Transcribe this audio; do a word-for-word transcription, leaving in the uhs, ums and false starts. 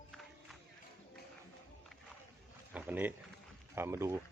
วันนี้ พามาดู